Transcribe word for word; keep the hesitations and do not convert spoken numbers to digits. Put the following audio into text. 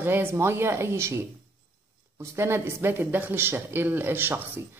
غاز، مية، اي شيء. مستند إثبات الدخل الشخصي.